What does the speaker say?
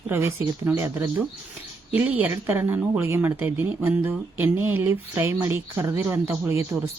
ರವೆ ಸಿಗುತ್ತೆ ನೋಡಿ, ಅದರದ್ದು. ಇಲ್ಲಿ ಎರಡು ಥರ ನಾನು ಹೋಳಿಗೆ ಮಾಡ್ತಾಯಿದ್ದೀನಿ. ಒಂದು ಎಣ್ಣೆಯಲ್ಲಿ ಫ್ರೈ ಮಾಡಿ ಕರೆದಿರುವಂಥ ಹೋಳಿಗೆ ತೋರಿಸ್ತಾ.